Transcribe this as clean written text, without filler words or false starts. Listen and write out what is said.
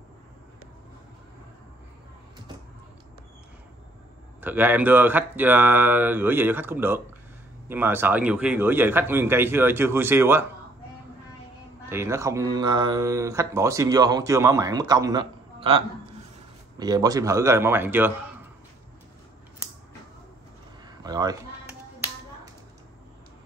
Thực ra em đưa khách gửi về cho khách cũng được, nhưng mà sợ nhiều khi gửi về khách nguyên cây chưa khui siêu á thì nó không, khách bỏ sim vô không chưa mở mạng mất công nữa đó. Bây giờ bỏ sim thử coi mở mạng chưa. Rồi.